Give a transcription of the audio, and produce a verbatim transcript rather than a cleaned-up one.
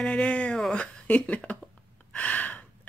gonna do? You know?